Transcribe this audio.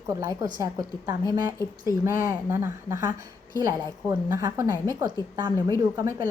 กดไลค์กดแชร์กดติดตามให้แม่ FC แม่นะนะคะ ที่หลาย ๆ คนนะคะ คนไหนไม่กดติดตามหรือไม่ดูก็ไม่เป็น